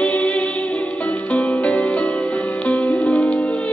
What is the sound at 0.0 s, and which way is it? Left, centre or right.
Music, left.